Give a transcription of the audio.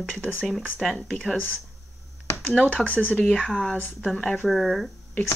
To the same extent, because no toxicity has them ever.